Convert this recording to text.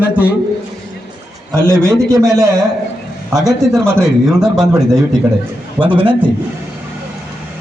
ವಿನಂತಿ, ಅಲ್ಲಿ ವೇದಿಕೆ ಮೇಲೆ ಅಗತ್ಯ ಇದ್ದರೆ ಮಾತ್ರ ಇರಿ, ಇರುವುದಾದ್ರೆ ಬಂದ್ಬಿಡಿ ದಯವಿಟ್ಟು ಈ ಕಡೆ. ಒಂದು ವಿನಂತಿ.